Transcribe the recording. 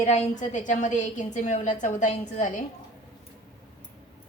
13 inch, त्याच्यामध्ये 1 inch मिळवला, 14 inch झाले.